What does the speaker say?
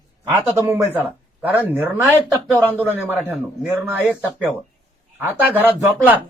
आता तर मुंबईत चला, कारण निर्णायक टप्प्यावर आंदोलन आहे मराठ्यांनो, निर्णायक टप्प्यावर. आता घरात झोपलात.